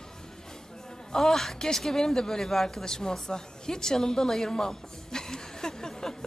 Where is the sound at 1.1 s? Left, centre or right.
Centre.